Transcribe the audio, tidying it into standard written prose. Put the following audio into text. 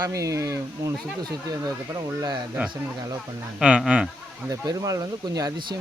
சாமி 3 சுற்று சுற்றி வந்ததுக்கப்புறம் உள்ள தரிசனத்துக்கு அலோவ் பண்ணாங்க. அந்த பெருமாள் வந்து கொஞ்சம் அதிசயம்.